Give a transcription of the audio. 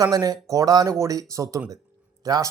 കണ്ണന് കോടാനുകോടി സ്വത്തുണ്ട്.